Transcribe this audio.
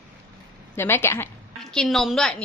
เดี๋ยวแม่แกะให้ กินนมด้วย